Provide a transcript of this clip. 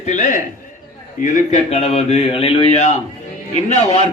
இருக்க கடவது. அல்லேலூயா. என்ன வார்த்தை?